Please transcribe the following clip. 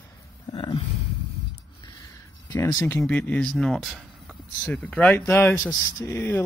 Countersinking bit is not super great though, so still